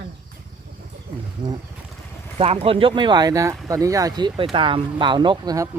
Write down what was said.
สามคนยกไม่ไหวนะฮะตอนนี้ย่าชิไปตามบ่าวนกนะครับ